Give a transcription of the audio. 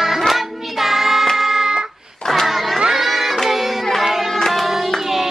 합니다. 사랑하는 할머니의.